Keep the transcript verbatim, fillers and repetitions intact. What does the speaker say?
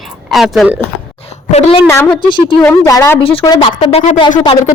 Apple. হোটেলের নাম হচ্ছে সিটি হোম। যারা বিশেষ করে ডাক্তার দেখাতে আসো, তাদেরকে।